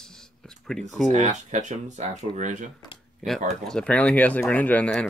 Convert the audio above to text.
Looks pretty cool. This is Ash Ketchum's actual Greninja. Yep. So apparently he has a Greninja in the anime.